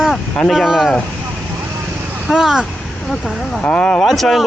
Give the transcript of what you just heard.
அன்னைக்கு அங்கே வாட்ச் வாங்கி.